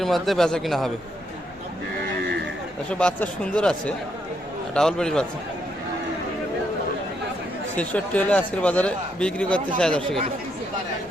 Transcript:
মধ্যে বেচা কিনা হবে। দর্শক, বাচ্চা সুন্দর আছে, ডাবল বেডির বাচ্চা। 66 হলে আজকের বাজারে বিক্রি করতে চায় দর্শক এটি।